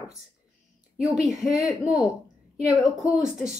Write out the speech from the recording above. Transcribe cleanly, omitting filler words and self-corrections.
You'll be hurt more. You know, it'll cause distress.